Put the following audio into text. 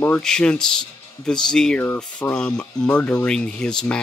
Merchant's vizier from murdering his master.